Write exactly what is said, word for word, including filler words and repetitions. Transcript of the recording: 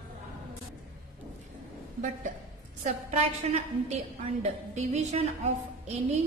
But subtraction and division of any.